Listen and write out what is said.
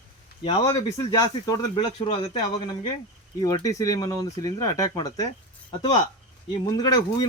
ಯಾವಾಗ ಬಿಸಿಲು ಜಾಸ್ತಿ ತೋಟದಲ್ಲಿ ಬೀಳಕ್ಕೆ ಶುರು ಆಗುತ್ತೆ, ಆವಾಗ ನಮಗೆ ಈ ವರ್ಟಿಸಿಲಿಯಂ ಅನ್ನೋ ಒಂದು ಶಿಲೀಂಧ್ರ ಅಟ್ಯಾಕ್ ಮಾಡುತ್ತೆ. ಅಥವಾ ಈ ಮುಂದ್ಗಡೆ ಹೂವಿನ.